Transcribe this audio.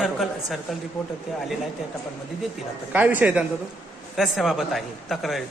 Circle report ते आलेला आहे, त्या टपालमध्ये देतील आता. काय विषय आहे त्यांचा तो? रस्त्याबाबत आहे तक्रार.